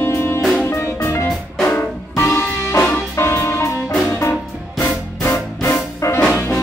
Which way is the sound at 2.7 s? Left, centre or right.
Left.